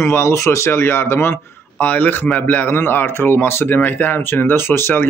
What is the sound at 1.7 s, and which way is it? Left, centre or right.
Speech, left.